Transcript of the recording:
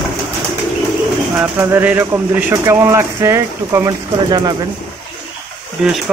আপনাদের এরকম দৃশ্য কেমন লাগছে একটু কমেন্টস করে জানাবেন। বিশেষ করে।